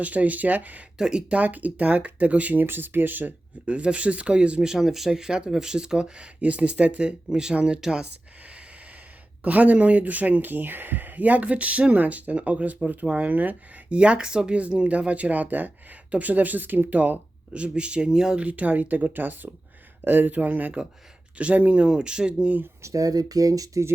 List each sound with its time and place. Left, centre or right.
0.0 s speech: right
0.9 s speech: centre
1.3 s speech: right
3.7 s speech: right
4.6 s speech: centre
9.4 s speech: right
14.0 s speech: centre
18.3 s speech: right
22.8 s speech: right